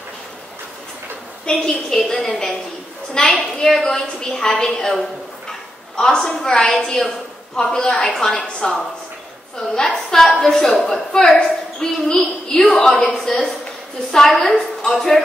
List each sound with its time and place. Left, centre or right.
1.4 s a woman's voice: centre
9.8 s a woman's voice: centre